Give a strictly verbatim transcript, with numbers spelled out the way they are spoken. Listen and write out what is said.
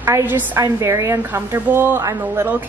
I just, I'm very uncomfortable. I'm a little